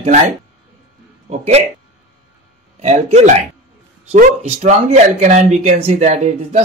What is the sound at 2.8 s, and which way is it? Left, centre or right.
Speech, right.